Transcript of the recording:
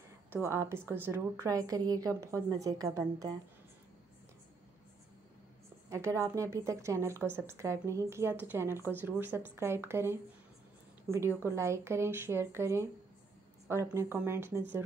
तो आप इसको ज़रूर ट्राई करिएगा, बहुत मज़े का बनता है। अगर आपने अभी तक चैनल को सब्सक्राइब नहीं किया तो चैनल को ज़रूर सब्सक्राइब करें, वीडियो को लाइक करें, शेयर करें और अपने कमेंट्स में ज़रूर।